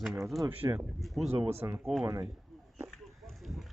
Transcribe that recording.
Тут вообще кузов оцинкований.